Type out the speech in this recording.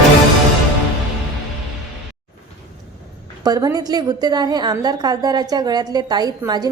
परभणीतले गुत्तेदार हे आमदार खासदाराच्या गळ्यातले ताईत, माजी.